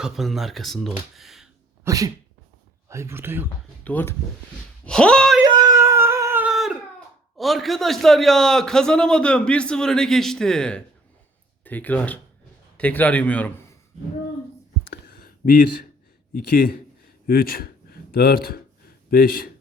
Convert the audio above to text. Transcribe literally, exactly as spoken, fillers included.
Kapının arkasında ol. Bakayım. Hayır, burada yok. Duvarda. Hayır! Arkadaşlar ya, kazanamadım. bir sıfır öne geçti. Tekrar. Tekrar yumuyorum. bir, iki, üç, dört, beş.